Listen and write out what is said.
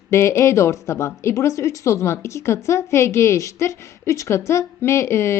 BE de orta taban. Burası 3 ise o zaman 2 katı FG eşittir. 3 katı M,